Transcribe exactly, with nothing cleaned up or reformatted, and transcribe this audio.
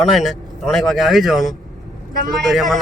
બનાવીને ત્રણેક વાગે આવી જવાનું. થોડું દરિયામાં.